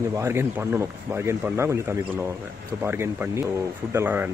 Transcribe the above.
கொஞ்சம் பார்கெயின் பண்ணணும். பார்கெயின் பண்ணால் கொஞ்சம் கம்மி பண்ணுவாங்க. ஸோ பார்கெயின் பண்ணி ஃபுட்டெல்லாம்.